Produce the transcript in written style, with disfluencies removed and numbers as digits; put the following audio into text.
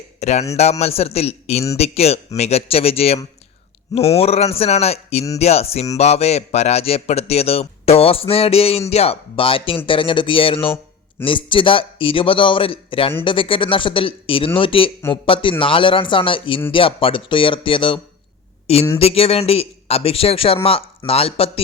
രണ്ടാം മത്സരത്തിൽ ഇന്ത്യക്ക് മികച്ച വിജയം. 100 റൺസിനാണ് ഇന്ത്യ സിംബാബ്വെയെ പരാജയപ്പെടുത്തിയത്. ടോസ് നേടിയ ഇന്ത്യ ബാറ്റിംഗ് തെരഞ്ഞെടുക്കുകയായിരുന്നു. നിശ്ചിത 20 ഓവറിൽ 2 വിക്കറ്റ് നഷ്ടത്തിൽ 234 റൺസാണ് ഇന്ത്യ പടുത്തുയർത്തിയത്. ഇന്ത്യക്ക് വേണ്ടി അഭിഷേക് ശർമ്മ 40.